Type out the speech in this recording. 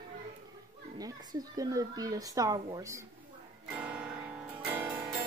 Next is gonna be the Star Wars.